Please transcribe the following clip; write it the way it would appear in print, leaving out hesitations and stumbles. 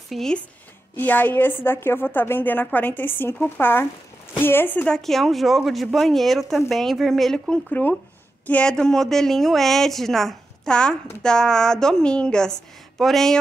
Fiz. E aí, esse daqui eu vou estar vendendo a 45 o par. E esse daqui é um jogo de banheiro também, vermelho com cru, que é do modelinho Edna, tá? Da Domingas. Porém,